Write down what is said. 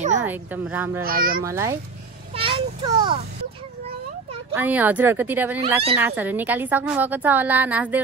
होइन, एकदम राम्रो लाग्यो मलाई। अनि हजुरहरूकोतिर पनि लाखे नाचहरू निकालिसक्नु भएको छ होला, नाच्दै।